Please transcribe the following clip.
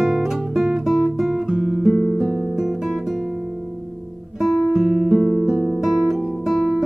(no speech)